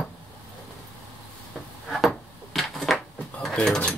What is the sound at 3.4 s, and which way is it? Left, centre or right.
Speech, centre.